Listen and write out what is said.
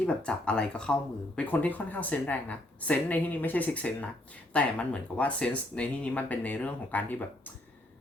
ที่แบบจับอะไรก็เข้ามือ เป็นคนที่ค่อนข้าง sense แรงนะ sense ในที่นี้ไม่ใช่ sixth sense นะ แต่มันเหมือนกับว่า sense ในที่นี้มันเป็นในเรื่องของการที่แบบ